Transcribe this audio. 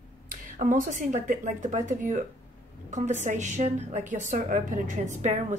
I'm also seeing like the both of you conversation, like you're so open and transparent with